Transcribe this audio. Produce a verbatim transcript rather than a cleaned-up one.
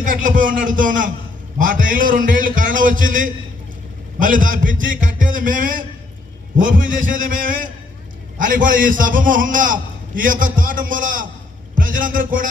కట్టలేకపోయి అడుగుతా ఉన్నాను. మా టైంలో రెండేళ్లు కరోనా వచ్చింది, మళ్ళీ దా బ్రిడ్జి కట్టేది మేమే, ఓపెన్ చేసేది మేమే అని కూడా ఈ సభముఖంగా ఈ యొక్క తోటమూల ప్రజలందరూ కూడా.